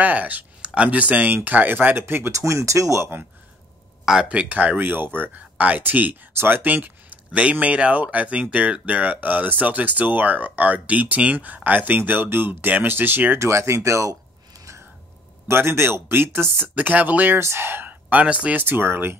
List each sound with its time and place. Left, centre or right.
0.0 s speech: right
2.3 s speech: right
4.0 s speech: centre; by 13.4 s right
13.4 s speech: right
15.4 s speech: right
17.4 s speech: right; by 18.6 s centre
18.6 s speech: right